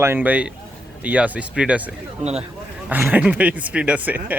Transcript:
Line ভাই ইয়ে আছে, স্পিড আছে। না না। লাইন ভাই স্পিড আছে।